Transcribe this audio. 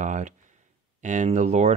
God, and the Lord.